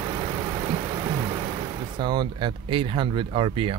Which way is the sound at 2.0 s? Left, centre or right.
Centre.